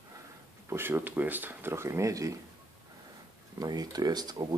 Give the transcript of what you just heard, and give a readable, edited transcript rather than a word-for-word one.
W pośrodku jest trochę miedzi. No i tu jest obudowa.